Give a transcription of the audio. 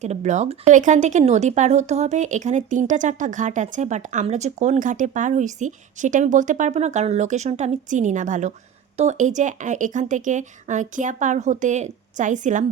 Blog. তো এখান থেকে নদী পার হতে হবে। এখানে 3টা 4টা ঘাট আছে, বাট আমরা যে কোন ঘাটে পার হইছি সেটা আমি বলতে পারবো না, কারণ লোকেশনটা আমি চিনি না ভালো। তো এই যে এখান থেকে খেয়া পার হতে চাইছিলাম।